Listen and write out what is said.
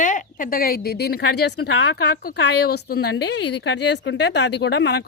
పెద్దగా అయింది. దీన్ని కట్ చేసుకుంటే ఆ కాకు కాయే వస్తుందండి. ఇది కట్ చేసుకుంటే అది కూడా మనకు.